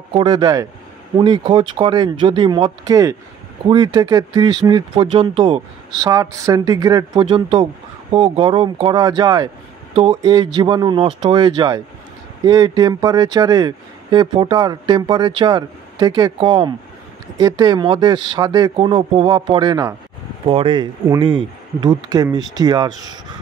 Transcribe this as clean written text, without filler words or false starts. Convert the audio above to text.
করে দেয়। উনি খোঁজ করেন, যদি মদকে 20 থেকে 30 মিনিট পর্যন্ত 60 সেন্টিগ্রেড পর্যন্ত গরম করা যায় তো এই জীবাণু নষ্ট হয়ে যায়। এই টেম্পারেচারে ফোটার টেম্পারেচার থেকে কম, এতে মদের স্বাদে কোনো প্রভাব পড়ে না। পরে উনি দুধকে মিষ্টি আর।